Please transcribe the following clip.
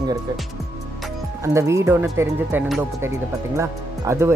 இருக்குது. அந்த வீடு ஒன்று தெரிஞ்சு தென்னந்தோப்பு தெரியுது பார்த்தீங்களா, அது.